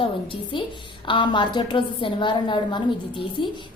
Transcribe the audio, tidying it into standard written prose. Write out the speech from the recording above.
ఉంచేసి ఆ మరుసటి రోజు శనివారం నాడు మనం ఇది తీసి